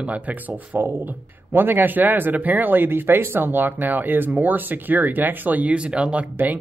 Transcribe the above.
My Pixel Fold. One thing I should add is that apparently the face unlock now is more secure. You can actually use it to unlock bank